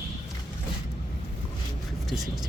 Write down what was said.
50-60.